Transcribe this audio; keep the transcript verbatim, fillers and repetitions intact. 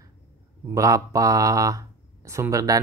Berapa sumber dana.